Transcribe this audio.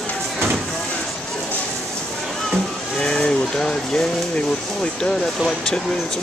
Yay, we're done. Yay, we're probably done after like 10 minutes.